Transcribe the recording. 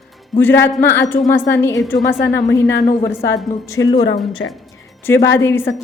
ગુજરાતમાં આ ચોમાસાના મહિનાનો વરસાદનો છેલ્લો રાઉન્ડ છે, જે બાદ એવી શક્યતા.